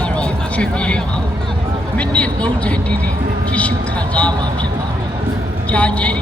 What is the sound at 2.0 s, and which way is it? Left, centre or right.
Speech, centre.